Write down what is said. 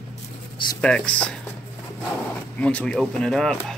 Specs once we open it up.